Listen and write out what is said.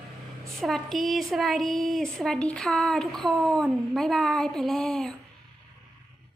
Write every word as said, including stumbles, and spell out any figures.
สวัสดีสบายดี สวัสดีค่ะทุกคน บ๊ายบายไปแล้ว